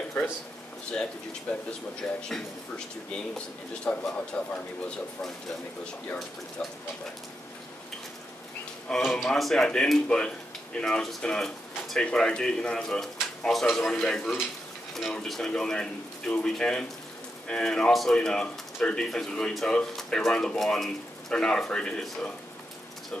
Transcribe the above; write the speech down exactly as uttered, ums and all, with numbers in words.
Chris? Zach, did you expect this much action in the first two games? And, and just talk about how tough Army was up front to make those yards pretty tough to come by. Um, honestly, I didn't, but you know, I was just gonna take what I get. You know, as a also as a running back group, you know, we're just gonna go in there and do what we can. And also, you know, their defense is really tough. They run the ball and they're not afraid to hit. So, so.